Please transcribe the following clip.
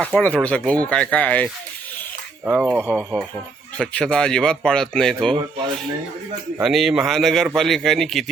दाखवा ना थोडंसं, बघू काय काय आहे. हो हो हो हो स्वच्छता अजिबात पाळत नाही तो. पाळत नाही. आणि महानगरपालिकेने किती.